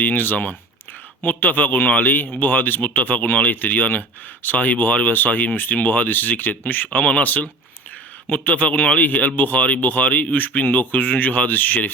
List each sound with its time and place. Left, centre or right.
0.0 s a man's voice: left
6.9 s a man's voice: left